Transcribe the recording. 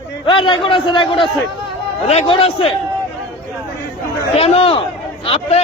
Record আছে, record আছে, record আছে। কেন আপনি?